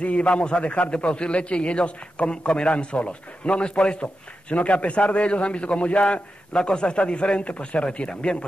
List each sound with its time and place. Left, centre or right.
0.0 s a man's voice: left